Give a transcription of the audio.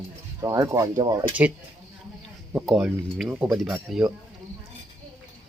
สมัยก่อนจะบอกไอ้ชิด เมื่อก่อนกูปฏิบัติมาเยอะ